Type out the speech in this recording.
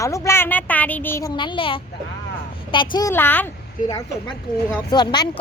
รูปร่างหน้าตาดีๆทั้งนั้นเลย แต่ชื่อร้าน คือร้านสวนบ้านกูครับ ส่วนบ้าน